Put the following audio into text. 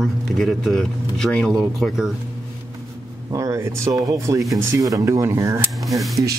to get it to drain a little quicker. Alright, so hopefully you can see what I'm doing here.